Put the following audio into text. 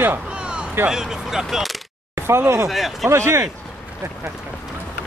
Ó. Aqui, ó. Aí, meu furacão. Falou. Falou, gente.